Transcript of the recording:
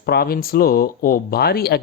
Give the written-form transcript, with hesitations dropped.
ప్రావిన్స్లో ఓ భారీ